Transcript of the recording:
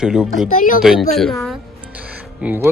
Люблю Хто любить диньки. банан? Ну, от.